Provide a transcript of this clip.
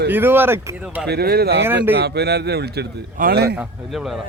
ഇത് പെരുവേര്. എങ്ങനെയുണ്ട്? 40,000-ത്തിന് വിളിച്ചെടുത്ത്. ആണ്? വലിയ പ്ലെയറാ.